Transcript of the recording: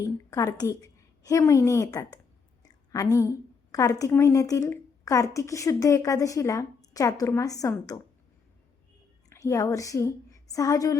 कार्तिक हे महिने येतात आणि कार्तिक महिन्यातील कार्तिकी शुद्ध एकादशीला चातुर्मास संपतो. यावर्षी 6 जुलै.